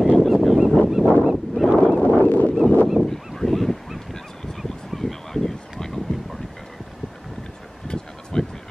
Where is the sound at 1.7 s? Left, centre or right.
Centre.